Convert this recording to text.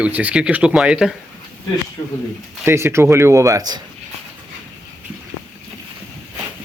Скільки штук маєте? 1000 голів. 1000 голів овець.